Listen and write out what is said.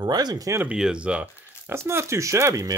Horizon Canopy is, that's not too shabby, man.